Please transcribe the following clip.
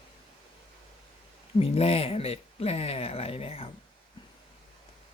มีแร่เหล็กแร่อะไรเนี่ยครับ